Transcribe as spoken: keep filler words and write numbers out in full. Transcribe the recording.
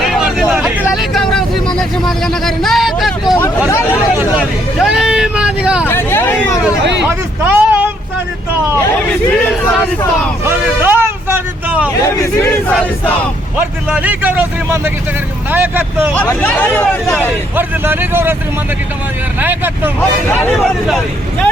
వర్ధిల్లాలి గౌరవ శ్రీ మందకృష్ణ మాదిగన్న గారి నాయకత్వం. జై మాదిగ. సాధిస్తాం, సాధిస్తాం, సాధిస్తాం, సాధిద్దాం, సాధిద్దాం. వర్ధిల్లాలి గౌరవ శ్రీ మందకృష్ణ గారి నాయకత్వం. వర్ధిల్లాలి గౌరవ శ్రీ మందకృష్ణ మాదిగ గారి నాయకత్వం.